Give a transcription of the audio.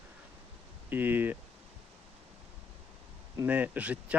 І не життя.